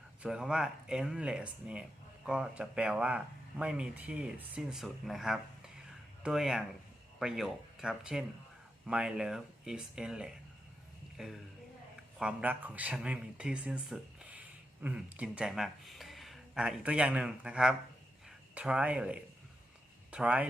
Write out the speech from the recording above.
ส่วนคำว่า endless เนี่ยก็จะแปลว่าไม่มีที่สิ้นสุดนะครับ ตัวอย่างประโยคครับ เช่น My love is endless เออ ความรักของฉันไม่มีที่สิ้นสุด กินใจมาก อีกตัวอย่างหนึ่งนะครับ Tireless.